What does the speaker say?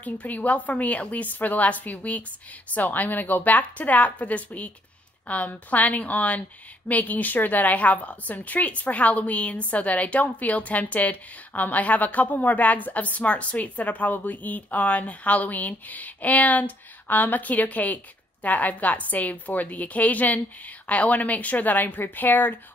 Pretty well for me, at least for the last few weeks. So I'm going to go back to that for this week. Planning on making sure that I have some treats for Halloween so that I don't feel tempted. I have a couple more bags of SmartSweets that I'll probably eat on Halloween, and a keto cake that I've got saved for the occasion. I want to make sure that I'm prepared.